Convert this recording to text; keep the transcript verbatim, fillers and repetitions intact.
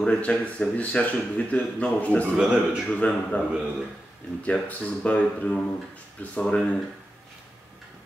Добре, чакай сега, вие сега ще обявите нова обществена. Обявена е вече. Обявена, да. Обявена, да. Еми тя ако се забави, примерно, през това време.